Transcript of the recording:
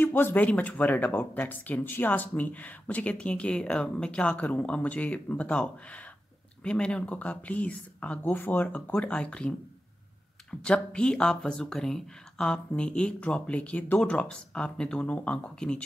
Was very much worried about that skin. She asked me, मुझे कहती हैं कि मैं क्या करूँ, मुझे बताओ। फिर मैंने उनको कहा, please go for a good eye cream. जब भी आप वज़ू करें, आपने एक ड्रॉप लेके, दो ड्रॉप्स आपने दोनों आंखों के नीचे।